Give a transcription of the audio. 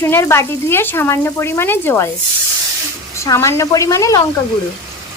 রসুনের বাটি ধুয়ে সামান্য পরিমাণে জল, সামান্য পরিমাণে লঙ্কা গুঁড়ো।